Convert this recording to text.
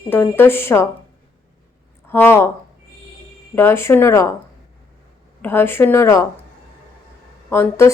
দন্তস্ব, হ, ডয় শূন্য র, ঢয় শূন্য র।